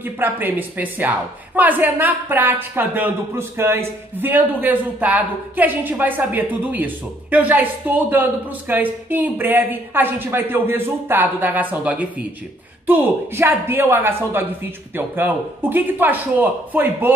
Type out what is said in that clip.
Que para prêmio especial. Mas é na prática, dando para os cães, vendo o resultado, que a gente vai saber tudo isso. Eu já estou dando para os cães e em breve a gente vai ter o resultado da ração Dogfit. Tu já deu a ração Dogfit pro teu cão? O que que tu achou? Foi boa?